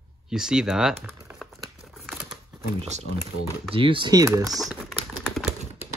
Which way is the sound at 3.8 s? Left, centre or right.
Centre.